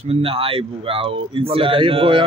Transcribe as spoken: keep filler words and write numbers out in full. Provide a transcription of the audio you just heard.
منا عايب وكاع. والله عيب خويا.